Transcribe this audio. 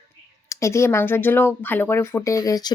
এদিকে মাংসের ঝোলও ভালো করে ফুটে গেছিলো।